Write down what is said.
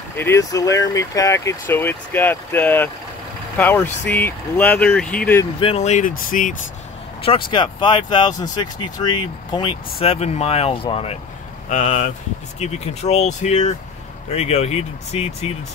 It is the Laramie package, so it's got power seat, leather, heated and ventilated seats. Truck's got 5,063.7 miles on it. Just give you controls here. There you go, heated seats, heated